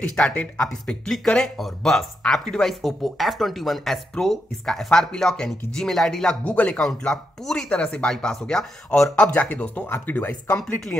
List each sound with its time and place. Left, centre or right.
0.0 s speech: centre
6.4 s speech: left
9.3 s speech: centre
9.8 s speech: left